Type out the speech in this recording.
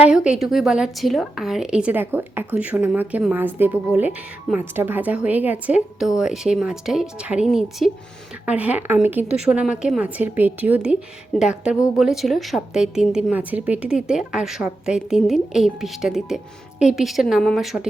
যাই হোক, এইটুকুই বলার ছিল। আর এই যে দেখো, এখন সোনামাকে মাছ দেবো বলে মাছটা ভাজা হয়ে গেছে, তো সেই মাছটাই ছাড়িয়ে নিচ্ছি। আর হ্যাঁ, আমি কিন্তু সোনামাকে মাছের পেটিও দিই। ডাক্তারবাবু বলেছিল সপ্তাহে 3 দিন মাছের পেটি দিতে, আর সপ্তাহে 3 দিন এই পিসটা দিতে। এই পিসটার নাম আমার সঠিক